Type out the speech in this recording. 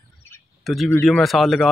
तो जी वीडियो मैं साथ लगा।